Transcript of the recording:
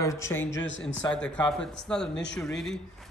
Changes inside the carpet. It's not an issue really.